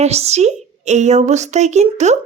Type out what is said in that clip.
আসছি। এই অবস্থায় কিন্তু।